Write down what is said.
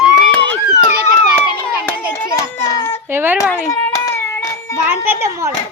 ఎవరు వామి? వాని పెద్ద మూల.